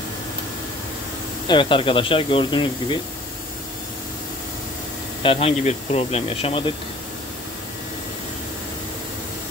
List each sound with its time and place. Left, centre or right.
1.5 s speech: centre
5.2 s speech: left